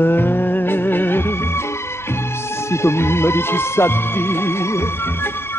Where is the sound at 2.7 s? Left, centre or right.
Left.